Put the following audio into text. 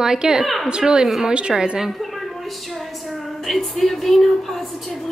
Like it? Yeah, it's really moisturizing. I put my moisturizer on. It's the Aveeno Positively.